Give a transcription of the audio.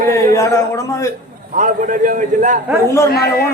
ஏடா உடம்பா. மாலை போட்டு அடிவாங்க வச்சுல. இன்னொரு மாலை.